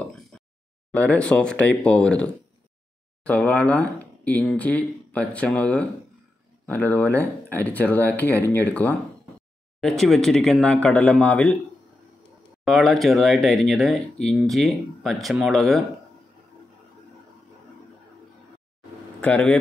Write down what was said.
വളരെ സോഫ്റ്റായി പോകരുത്. സവാള, ഇഞ്ചി, പച്ചമുളക് നല്ലതുപോലെ ചെറുതാക്കി അരിഞ്ഞെടുക്കുക. അരച്ച് വെച്ചിരിക്കുന്ന കടലമാവിൽ സവാള ചെറുതായിട്ട് അരിഞ്ഞത്, ഇഞ്ചി, പച്ചമുളക്,